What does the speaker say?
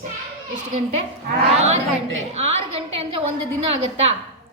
ಎಷ್ಟು ಗಂಟೆ? 6 ಗಂಟೆ. 6 ಗಂಟೆ ಅಂದರೆ ಒಂದು ದಿನ ಆಗುತ್ತಾ?